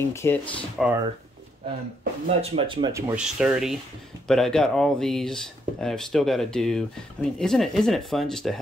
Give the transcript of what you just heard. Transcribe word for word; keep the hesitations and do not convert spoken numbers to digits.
Kits are um, much, much, much more sturdy. But I got all these, and I've still got to do. I mean, isn't it isn't it fun just to